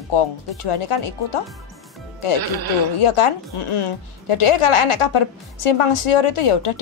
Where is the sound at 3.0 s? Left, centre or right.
Left.